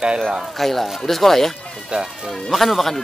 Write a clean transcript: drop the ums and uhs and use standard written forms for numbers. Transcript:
Kaila. Kaila. Udah sekolah ya? Udah. Oh, makan dulu, makan dulu.